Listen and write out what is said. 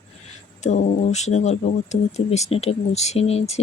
তো ওর সাথে গল্প করতে করতে বিছানাটা গুছিয়ে নিয়েছি।